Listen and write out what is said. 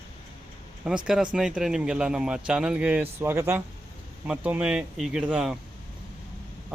ನಮಸ್ಕಾರ ಸ್ನೇಹಿತರೆ, ನಿಮಗೆಲ್ಲ ನಮ್ಮ ಚಾನಲ್ಗೆ ಸ್ವಾಗತ. ಮತ್ತೊಮ್ಮೆ ಈ ಗಿಡದ.